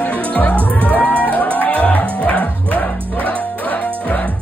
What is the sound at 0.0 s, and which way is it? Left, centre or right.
Music, left.